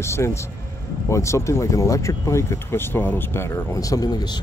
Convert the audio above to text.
Since on something like an electric bike, a twist throttle's better. On something like a